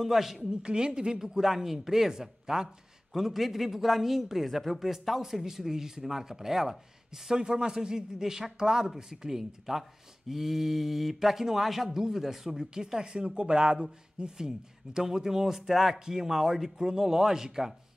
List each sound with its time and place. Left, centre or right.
0.0 s a man's voice: centre
0.5 s a man's voice: right
7.2 s a man's voice: centre